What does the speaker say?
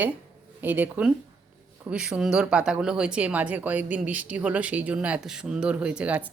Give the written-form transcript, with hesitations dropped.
এই দেখুন খুবই সুন্দর পাতাগুলো হয়েছে। মাঝে কয়েকদিন বৃষ্টি হলো, সেই জন্য এত সুন্দর হয়েছে গাছ।